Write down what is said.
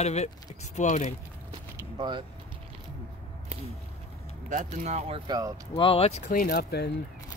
Of it exploding. But that did not work out. Well, let's clean up and